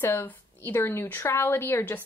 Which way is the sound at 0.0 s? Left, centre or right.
Left.